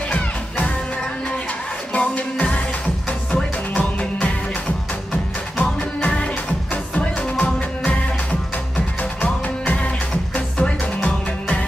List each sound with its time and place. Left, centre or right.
0.1 s music: left
2.0 s music: left
5.6 s music: left